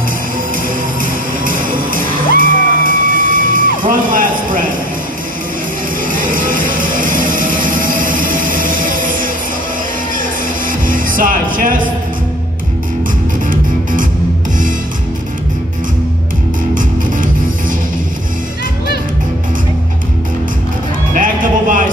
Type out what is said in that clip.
Front lat spread. Side chest. Back double bicep.